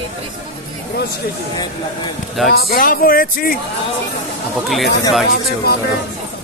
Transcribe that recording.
Εντάξει. Μπράβο, έτσι. Αποκλείεται Μπάγκιτσο τώρα.